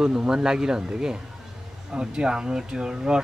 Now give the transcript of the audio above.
हुनु मन लागिरहन्थ्यो कि। त्यो हाम्रो त्यो रथ।